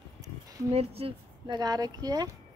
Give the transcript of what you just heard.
मिर्च लगा रखी है।